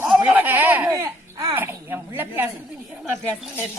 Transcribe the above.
என் புள்ள பேசுறது நேரமா பேசுறேனே.